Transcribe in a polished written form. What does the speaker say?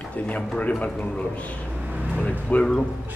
Tenían problemas con el pueblo.